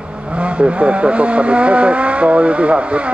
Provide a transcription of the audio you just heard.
Yhteistyökumppanit Hesek Oy, Vihannin.